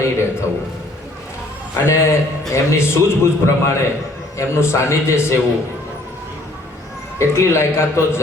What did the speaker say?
નહીં રહે થવું અને એમની સૂઝબૂઝ પ્રમાણે એમનું સાનિધ્ય સેવવું, એટલી લાયકાત તો.